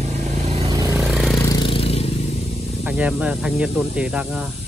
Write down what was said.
Anh em thanh niên đôn tề đang.